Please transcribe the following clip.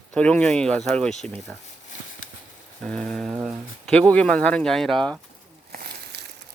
도룡뇽이가 살고 있습니다. 계곡에만 사는 게 아니라.